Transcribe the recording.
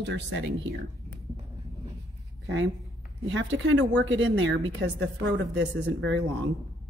Setting here. Okay, you have to kind of work it in there because the throat of this isn't very long.